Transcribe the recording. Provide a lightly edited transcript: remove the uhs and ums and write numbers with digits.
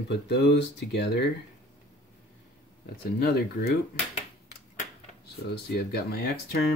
Put those together. That's another group. So see, I've got my xterm,